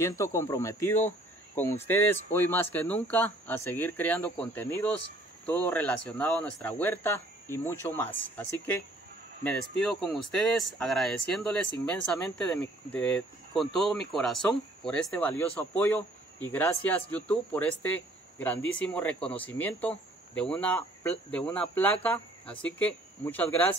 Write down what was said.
Siento comprometido con ustedes hoy más que nunca a seguir creando contenidos, todo relacionado a nuestra huerta y mucho más. Así que me despido con ustedes agradeciéndoles inmensamente con todo mi corazón por este valioso apoyo y gracias YouTube por este grandísimo reconocimiento de una placa. Así que muchas gracias.